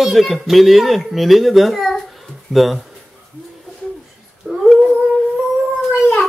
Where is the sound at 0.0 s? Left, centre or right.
Centre.